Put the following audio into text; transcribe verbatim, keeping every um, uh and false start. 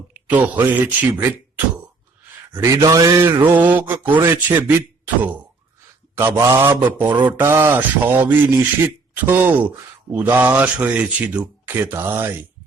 তো হয়েছি বৃদ্ধ, হৃদয়ের রোগ করেছে বিদ্ধ, কাবাব পরোটা সবই নিষিদ্ধ, উদাস হয়েছি দুঃখে তাই।